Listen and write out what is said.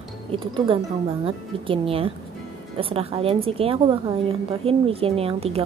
Itu tuh gampang banget bikinnya. Terserah kalian sih, kayaknya aku bakal nyontohin bikin yang 3